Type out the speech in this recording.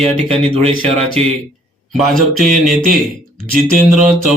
या ठिकाणी धुळे शहराचे भाजपचे नेते जितेंद्र.